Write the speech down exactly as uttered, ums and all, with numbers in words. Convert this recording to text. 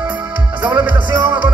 Hacemos la invitación a